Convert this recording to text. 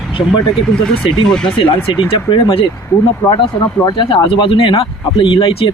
100% तुमचं जर सेटिंग होत नसेल आणि सेटिंगच्या पिरियड म्हणजे पूर्ण प्लॉट असतो ना, प्लॉटच्या असं आजूबाजूने आहे ना आपलं इलायची.